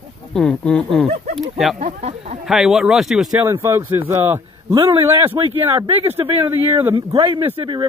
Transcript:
Yep. Hey, what Rusty was telling folks is literally last weekend, our biggest event of the year, the Great Mississippi River.